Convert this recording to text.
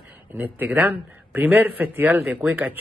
En este gran primer festival de cueca.